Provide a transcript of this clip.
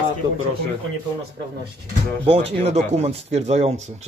To proszę. O niepełnosprawności. Bądź inny dokument stwierdzający.